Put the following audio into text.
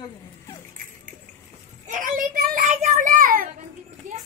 1 litre ले जाओ ले।